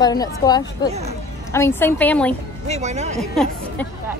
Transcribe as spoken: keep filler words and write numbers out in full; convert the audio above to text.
Butternut squash, but yeah. I mean, same family. Hey, why not? Got